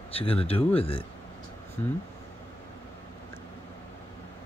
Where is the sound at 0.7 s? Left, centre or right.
Centre.